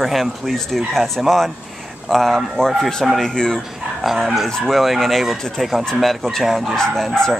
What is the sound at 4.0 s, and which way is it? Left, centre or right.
Speech, centre.